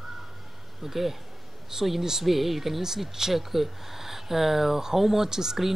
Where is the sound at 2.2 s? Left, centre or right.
Centre.